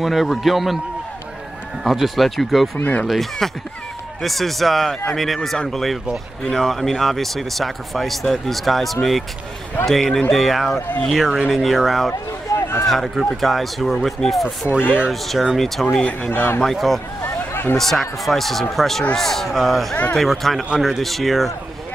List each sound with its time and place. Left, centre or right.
0.0 s speech: centre
1.9 s speech: centre
12.1 s a sound: left
12.8 s speech: centre
16.3 s speech: left
16.6 s speech: centre
17.5 s a sound: left
17.7 s speech: centre